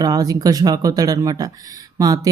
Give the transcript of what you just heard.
రాజు ఇంకా షాక్ అవుతాడనమాట. మా అత్తయ్య.